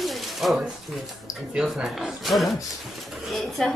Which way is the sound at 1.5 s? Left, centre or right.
Centre.